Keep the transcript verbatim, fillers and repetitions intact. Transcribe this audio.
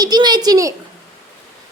Meeting കഴിച്ചിനി.